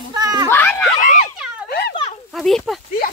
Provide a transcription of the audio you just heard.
Avispa.